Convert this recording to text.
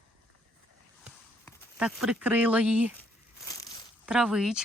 Так прикрило її травичкою.